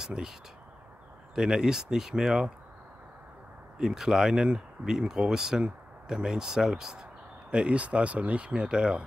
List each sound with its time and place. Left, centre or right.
0.0 s speech: centre
1.3 s speech: centre
3.7 s speech: centre